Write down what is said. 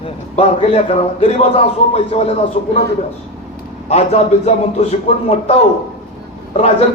बारकल्या करावा, गरीबाचा असो, पैसेवाल्याचा असो, कुणाचा बी असो, आजा बिजा म्हणतो, शिकून मोठा हो राजन.